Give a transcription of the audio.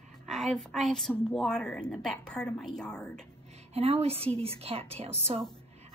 I have some water in the back part of my yard, and I always see these cattails. So